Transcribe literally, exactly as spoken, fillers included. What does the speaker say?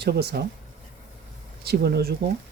접어서 집어넣어주고.